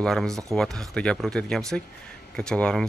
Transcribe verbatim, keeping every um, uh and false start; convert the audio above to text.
Larimizni quvvati haqida gapirib o'tadigan bo'lsak, котёл larimiz.